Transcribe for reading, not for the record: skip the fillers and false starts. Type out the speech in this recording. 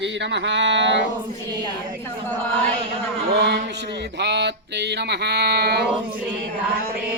నమః. ఓం శ్రీ ధాత్రే నమః.